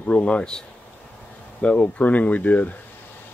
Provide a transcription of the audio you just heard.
Real nice. That little pruning we did.